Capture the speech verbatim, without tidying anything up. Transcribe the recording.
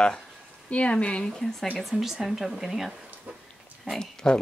Yeah, Marion, you can have seconds. I'm just having trouble getting up. Hi.